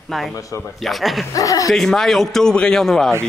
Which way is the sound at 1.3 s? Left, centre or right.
Left.